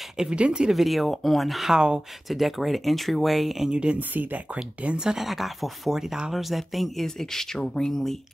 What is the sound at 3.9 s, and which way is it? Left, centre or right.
Speech, right.